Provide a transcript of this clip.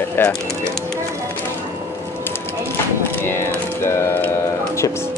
Yeah. Okay. And chips.